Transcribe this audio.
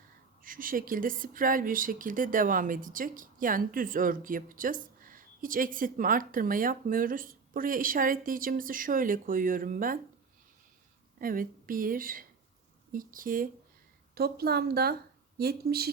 Şu şekilde spiral bir şekilde devam edecek. Yani düz örgü yapacağız. Hiç eksiltme arttırma yapmıyoruz. Buraya işaretleyicimizi şöyle koyuyorum ben. Evet, 1, 2, toplamda 72.